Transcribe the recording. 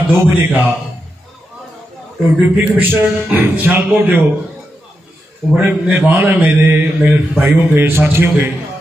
2 बजे का। तो डिप्टी कमिश्नर सियालकोट जो बड़े मेहरबान है मेरे भाइयों के, साथियों के।